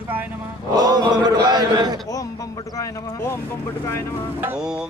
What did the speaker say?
नमः। ओम बम बटुकाय नमः। ओम बम बटुकाय नमः। ओम बम बटुकाय नमः। ओम।